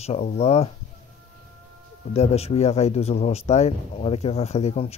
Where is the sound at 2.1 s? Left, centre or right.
Left.